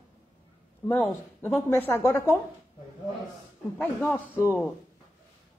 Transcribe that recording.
Irmãos, nós vamos começar agora com o Pai Nosso.